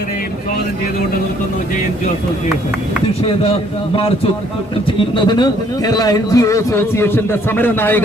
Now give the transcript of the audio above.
സ്വാഗതം ചെയ്തുകൊണ്ട് നിർത്തുന്നു. ജയ് NGO association. പ്രതിഷേധ മാർച്ച് ചെയ്യുന്നതിന് കേരള NGO അസോസിയേഷന്റെ സമരനായകൻ.